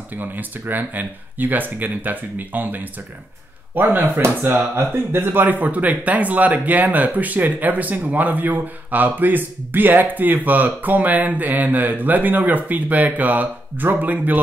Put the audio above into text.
Something on Instagram, and you guys can get in touch with me on the Instagram. All right, my friends, I think that's about it for today. Thanks a lot again. I appreciate every single one of you. Please be active, comment, and let me know your feedback. Drop link below.